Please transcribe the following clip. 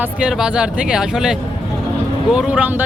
আজকের বাজার থেকে আসলে গরুর আমদানি।